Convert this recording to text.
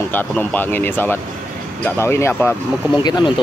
Bongkar penumpang ini sahabat. Nggak tahu ini apa kemungkinan untuk.